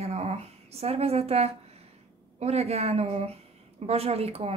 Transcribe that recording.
A szervezete, oregano, bazsalikom.